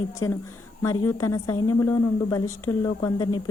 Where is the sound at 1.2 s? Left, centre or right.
Centre.